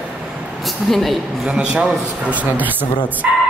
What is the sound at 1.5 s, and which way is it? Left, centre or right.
Speech, right.